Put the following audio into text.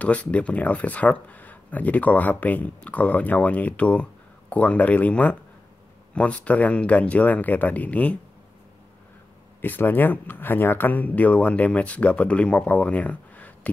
Terus dia punya Elvis Harp. Nah, jadi kalau HP, kalau nyawanya itu kurang dari 5, monster yang ganjil yang kayak tadi ini istilahnya hanya akan deal one damage, gak peduli mau powernya.